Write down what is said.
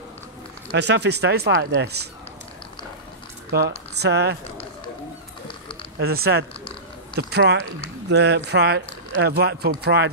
I just hope it stays like this. But as I said, the Blackpool Pride.